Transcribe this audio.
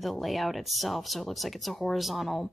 the layout itself. So it looks like it's a horizontal.